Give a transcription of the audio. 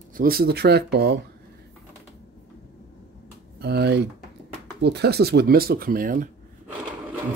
So this is the trackball. I will test this with Missile Command and